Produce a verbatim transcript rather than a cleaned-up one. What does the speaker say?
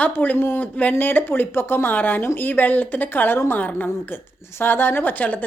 ആ പുളി വെണ്ണയുടെ പുളിപ്പൊക്കെ മാറാനും ഈ വെള്ളത്തിന്റെ കളറും മാറണം. നമുക്ക് സാധാരണ പച്ചവെള്ളത്തിൽ.